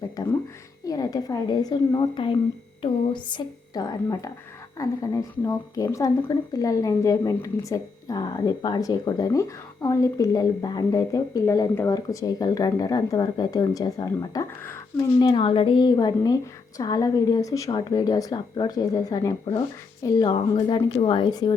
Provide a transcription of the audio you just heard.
పెట్టాము. ఇయర్ అయితే 5 days no time to set అనమాట. అందుకని నో గేమ్స్. అందుకని పిల్లల్ని ఎంజాయ్మెంట్ సెట్ అది పాడు చేయకూడదని ఓన్లీ పిల్లలు బ్యాండ్ అయితే పిల్లలు ఎంతవరకు చేయగలరు అంటారో అంతవరకు అయితే ఉంచేసాం అనమాట. నేను ఆల్రెడీ ఇవన్నీ చాలా వీడియోస్ షార్ట్ వీడియోస్లో అప్లోడ్ చేసేసాను ఎప్పుడో. ఈ లాంగ్ దానికి వాయిస్.